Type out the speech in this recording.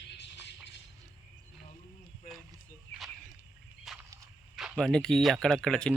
బండికి అక్కడక్కడ చిన్న.